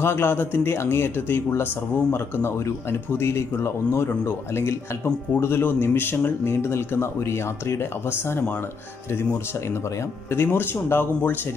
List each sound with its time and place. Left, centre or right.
0.0 s speech: left
10.3 s speech: left